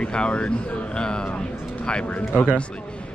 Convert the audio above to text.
Powered hybrid. Okay. Obviously.